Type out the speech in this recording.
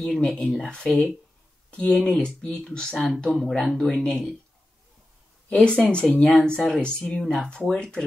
Firme en la fe, tiene el Espíritu Santo morando en él. Esa enseñanza recibe una fuerte